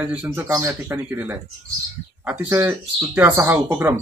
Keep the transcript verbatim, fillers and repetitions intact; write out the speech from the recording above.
काम या ठिकाणी केलेलं आहे. अतिशय स्तुत्य असा हा उपक्रम.